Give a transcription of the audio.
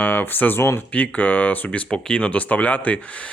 В сезон, в пік собі спокійно доставляти.